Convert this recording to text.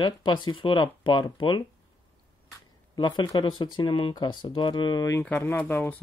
Passiflora Purple, la fel care o să ținem în casă, doar incarnada o să